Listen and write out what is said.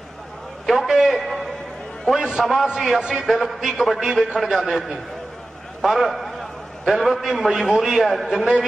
کیونکہ کوئی سماں سی اسیں دلبر دی کبڈی ویکھن جاندے سی، پر دلبر دی مجبوری ہے جنے وی۔